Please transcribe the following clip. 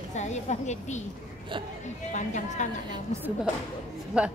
Saya panggil D. Panjang sangat nama. Sebab.